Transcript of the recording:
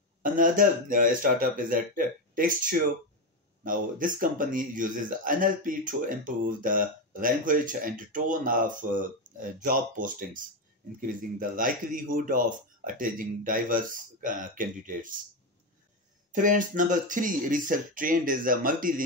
Another startup is at Textio. Now, this company uses NLP to improve the language and tone of job postings, increasing the likelihood of attaining diverse candidates. Friends, number three research trend is a multilingual.